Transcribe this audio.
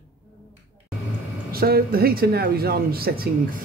So the heater now is on setting